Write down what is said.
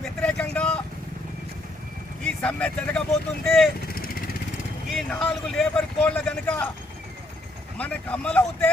వ్యతిరేకంగా ఈ సమ్మె జరగబోతుంది. ఈ 4 లేబర్ కోడ్ల కనుక మనకు అమలవుతే.